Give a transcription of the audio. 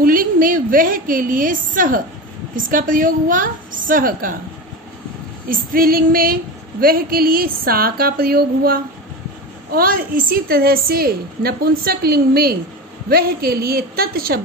Pulling में वह के लिए सह, किसका प्रयोग हुआ? सह का। स्त्रीलिंग में वह के लिए सा का प्रयोग हुआ। और इसी तरह से नपुंसकलिंग में वह के लिए तत् शब्द।